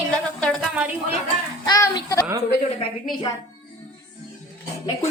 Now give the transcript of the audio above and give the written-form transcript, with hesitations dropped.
तडका मारी हुई मित्र. छोटे छोटे पॅकेट नाही यार.